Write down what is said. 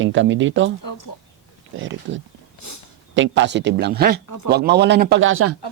Kami dito. Opo. Very good. Think positive lang, ha? Opo. Huwag mawala ng pag-asa.